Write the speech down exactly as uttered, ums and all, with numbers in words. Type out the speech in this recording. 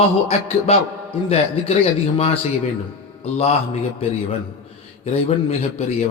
அக்பர் இந்த திக்ரை அதிகமாக செய்ய வேண்டும். அல்லாஹ் மிகப்பெரியவன், இறைவன் மிகப்பெரியவன்.